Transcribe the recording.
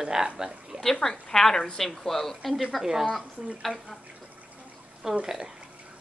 That, but yeah. Different pattern, same quote. And different fonts. And Okay.